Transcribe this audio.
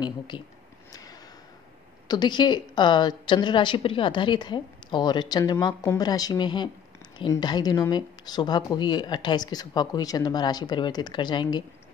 होगी। तो देखिए, चंद्र राशि पर ही आधारित है और चंद्रमा कुंभ राशि में है। इन 2.5 दिनों में सुबह को ही, 28 की सुबह को ही चंद्रमा राशि परिवर्तित कर जाएंगे।